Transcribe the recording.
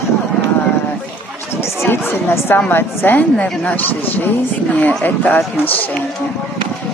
Что действительно самое ценное в нашей жизни – это отношения.